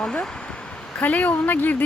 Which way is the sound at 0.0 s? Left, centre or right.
Centre.